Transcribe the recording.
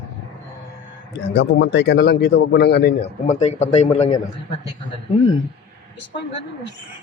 Hanggang pumantay ka na lang dito, wag mo nang ano niya. Pumantay, pantay mo lang yan. Ah. Ay, pantay ko na lang. Gusto ko yung ganun eh.